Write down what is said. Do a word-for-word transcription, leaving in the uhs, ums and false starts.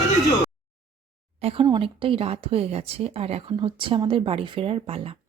এখন অনেকটাই রাত হয়ে গেছে, আর এখন হচ্ছে আমাদের বাড়ি ফেরার পালা।